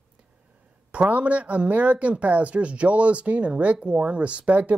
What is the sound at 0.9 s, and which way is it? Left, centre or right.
Speech, right.